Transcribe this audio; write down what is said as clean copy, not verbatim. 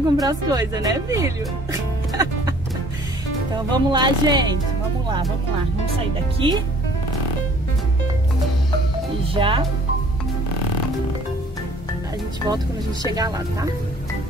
Comprar as coisas, né, filho? Então vamos lá, gente. Vamos lá, vamos lá. Vamos sair daqui. E já a gente volta quando a gente chegar lá, tá?